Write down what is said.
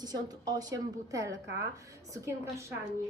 68 butelka, sukienka Shani.